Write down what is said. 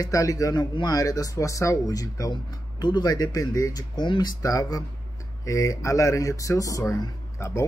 Está ligando alguma área da sua saúde. Então, tudo vai depender de como estava a laranja do seu sonho, tá bom?